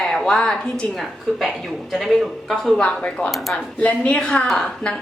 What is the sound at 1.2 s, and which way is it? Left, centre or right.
Speech, centre.